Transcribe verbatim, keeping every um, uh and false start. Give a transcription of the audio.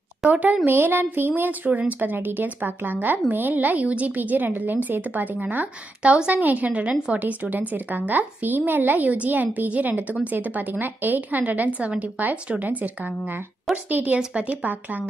Total male and female students பற்றின details பார்க்கலாங்க. மேலில் UG, PG ரெண்டுலேயும் சேர்த்து பார்த்தீங்கன்னா thousand eight hundred and forty students இருக்காங்க. ஃபீமேலில் UG and PG ரெண்டுத்துக்கும் சேர்த்து பார்த்தீங்கன்னா eight hundred and seventy five students இருக்காங்க. கோர்ஸ் டீட்டெயில்ஸ் பற்றி பார்க்கலாங்க.